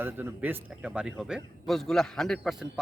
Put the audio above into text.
তাদের জন্য বেস্ট একটা বাড়ি হবে। কাগজগুলো 100%।